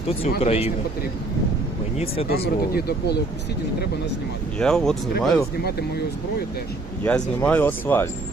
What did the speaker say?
Конституції Знімати нас не України. потрібно. Мені це дозволено. Камеру тоді до полу опустіть і не треба нас знімати. Я от знімаю, Треба знімати мою зброю теж. Я знімаю асфальт.